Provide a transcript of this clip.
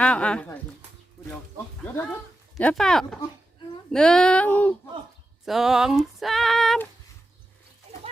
เอา เดี๋ยว เดี๋ยว เดี๋ยว เดี๋ยวเฝ้า หนึ่ง สอง สาม